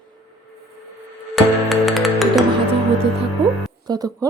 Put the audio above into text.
এটা ভাজা হতে থাকুক ততক্ষণ।